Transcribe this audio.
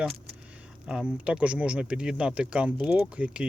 Також можна під'єднати CAN-блок, який